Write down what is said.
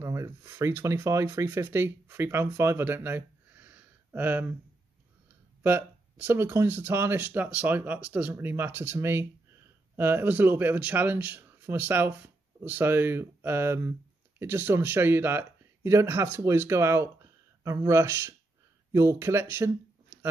3.25, 3.50, £3.5, I don't know. But some of the coins are tarnished. That side, that doesn't really matter to me. It was a little bit of a challenge for myself. So it just want to show you that you don't have to always go out and rush your collection.